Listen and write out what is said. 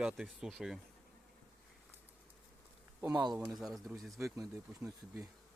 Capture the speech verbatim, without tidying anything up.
Гуляти з сушею. Помалу вони зараз, друзі, звикнуть да і почнуть собі.